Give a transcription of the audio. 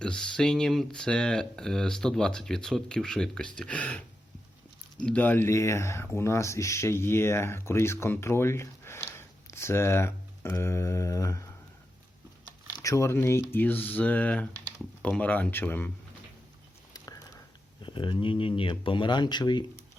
З синім це 120% швидкості. Далі у нас іще є круїз-контроль. Це чорний із помаранчевим. Ні-ні-ні, помаранчевий.